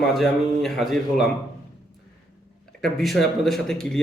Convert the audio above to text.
মাঝে আমি হাজির হলাম একটা বিষয় আপনাদের সাথে ক্লিয়ার।